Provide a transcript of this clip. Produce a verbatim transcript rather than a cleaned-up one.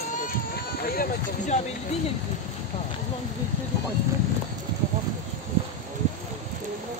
Hayır ama çıkacağı belli değil ya bizim. O zaman biz.